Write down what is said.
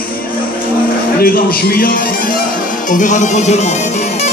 نظام شوية وفي غادي.